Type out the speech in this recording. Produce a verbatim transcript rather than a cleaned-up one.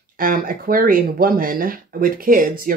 um, Aquarian woman with kids, you're